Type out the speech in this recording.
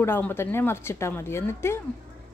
ചൂടാകുമ്പോൾ തന്നെ മറിച്ചിട്ടാൽ മതി. എന്നിട്ട്